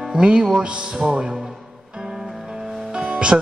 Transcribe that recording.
Miłość swoją.